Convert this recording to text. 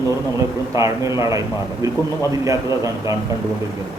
തോറും നമ്മളെപ്പോഴും താഴ്മയുള്ള ആളായി മാറണം. ഇവർക്കൊന്നും അതില്ലാത്തത് അതാണ് കണ്ടുകൊണ്ടിരിക്കുന്നത്.